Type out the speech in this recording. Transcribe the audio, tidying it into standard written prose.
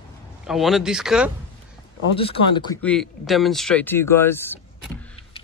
I wanted this car. I'll just kind of quickly demonstrate to you guys.